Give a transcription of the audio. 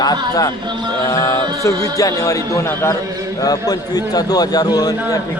आजचा 26 जानेवारी 2025चा ध्वजारोहण या ठिकाणी.